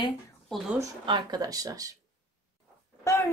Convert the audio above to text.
olur arkadaşlar.